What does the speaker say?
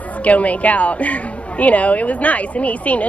Go make out. You know, it was nice, and he seemed